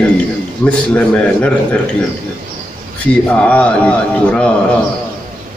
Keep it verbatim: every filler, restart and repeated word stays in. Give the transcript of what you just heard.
مثلما نرتقي في أعالي التراب.